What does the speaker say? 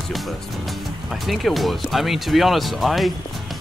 Your first one? I think it was. I mean, to be honest, I